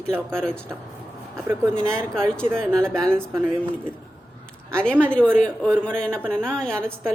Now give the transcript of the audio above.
உட்கார வச்சுட்டான். அப்புறம் கொஞ்ச நேரம் கழித்து தான் என்னால் பேலன்ஸ் பண்ணவே முடிஞ்சது. அதே மாதிரி ஒரு முறை என்ன பண்ணேன்னா, யாராச்சும்.